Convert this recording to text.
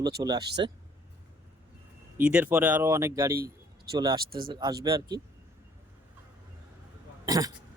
চলে আসছে। ঈদের পরে আরো অনেক গাড়ি চলে আসবে আর কি।